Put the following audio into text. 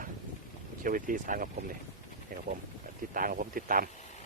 เขียววิธีสารกับผมนี่ นี่ครับผมติดตามกับผมติดตาม